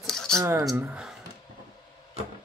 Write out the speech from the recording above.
En.